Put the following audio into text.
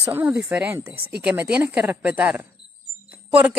Somos diferentes y que me tienes que respetar. Porque